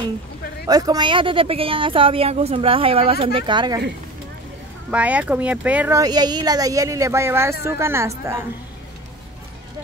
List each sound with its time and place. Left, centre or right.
0.7 s speech: centre
4.9 s speech: centre